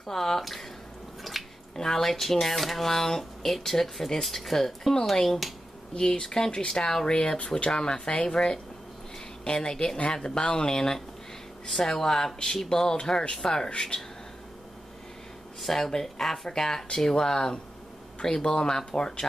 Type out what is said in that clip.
Clock, and I'll let you know how long it took for this to cook. Emily used country style ribs, which are my favorite, and they didn't have the bone in it, so she boiled hers first. So, but I forgot to pre-boil my pork chop.